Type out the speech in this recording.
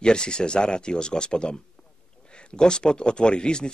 jer si se zaratio s Gospodom. Gospod otvori riznicu.